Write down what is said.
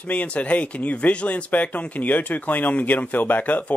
To me and said, hey, can you visually inspect them? Can you O2 clean them and get them filled back up for